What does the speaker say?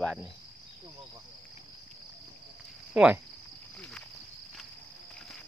บาดนี้ ห่วย